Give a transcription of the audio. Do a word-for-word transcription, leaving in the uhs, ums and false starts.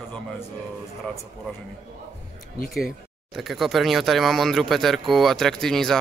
Odchádzame z, z Hradca poražení. Díky. Tak jako prvního tady mám Ondru Peterku, atraktivní zápas.